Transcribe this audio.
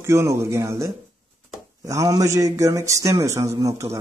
Yoğun olur genelde. Hamam böceği görmek istemiyorsanız bu noktalarda.